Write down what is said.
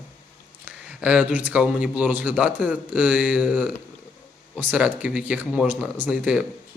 Дуже цікаво мені було розглядати осередки, в яких можна знайти.